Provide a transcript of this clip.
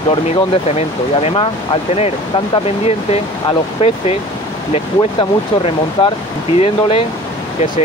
De hormigón de cemento. Y además, al tener tanta pendiente, a los peces les cuesta mucho remontar, impidiéndole que se